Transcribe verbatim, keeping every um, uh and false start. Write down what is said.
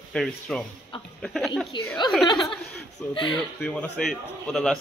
Very strong. Oh, thank you. So do you do you want to say for the last?